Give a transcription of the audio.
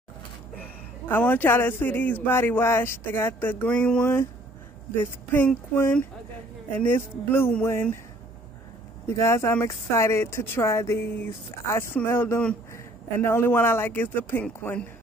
I want y'all to see these body wash. They got the green one, this pink one, and this blue one. You guys, I'm excited to try these. I smelled them, and the only one I like is the pink one.